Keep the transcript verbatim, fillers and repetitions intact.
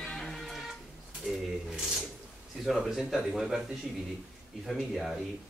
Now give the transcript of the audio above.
E si sono presentati come parti civili i familiari.